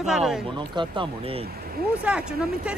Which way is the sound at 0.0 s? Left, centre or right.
Centre.